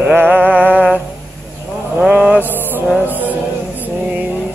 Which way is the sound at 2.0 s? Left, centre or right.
Centre.